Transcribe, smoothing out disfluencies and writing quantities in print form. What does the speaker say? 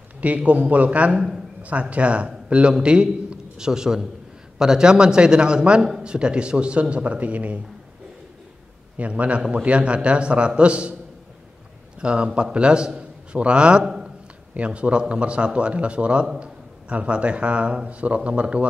Dikumpulkan saja, belum disusun. Pada zaman Sayyidina Utsman sudah disusun seperti ini. Yang mana kemudian ada 114 surat. Yang surat nomor 1 adalah surat Al-Fatihah, surat nomor 2.